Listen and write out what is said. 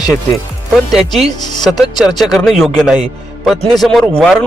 येते, पण त्याची सतत चर्चा करणे योग्य नाही. पत्नीसमोर वारंवार.